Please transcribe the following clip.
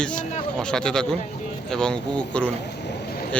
আমার সাথে থাকুন এবং উপভোগ করুন।